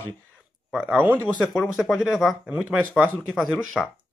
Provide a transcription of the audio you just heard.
Aonde você for, você pode levar. É muito mais fácil do que fazer o chá.